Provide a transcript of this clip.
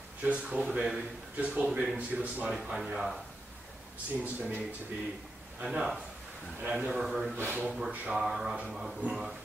Just cultivating Sila Samadhi Panya seems to me to be enough. And I've never heard like Luang Por Chah or Ajahn Maha Boowa.